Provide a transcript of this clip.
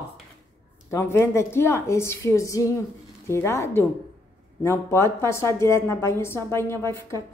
Estão vendo aqui, ó, esse fiozinho tirado? Não pode passar direto na bainha, senão a bainha vai ficar.